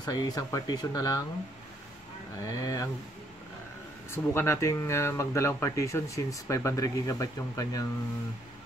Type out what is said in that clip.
Sa isang partition na lang. Eh, subukan nating magdalawang partition since 500 GB yung kanyang.